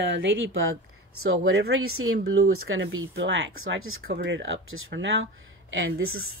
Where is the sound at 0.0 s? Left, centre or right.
Right.